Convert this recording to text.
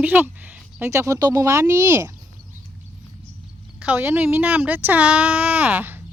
พี่น้อง หลังจากฝนตกเมื่อวานนี้ ข้าวยายหนุ่ยมีน้ำเด้อจ้า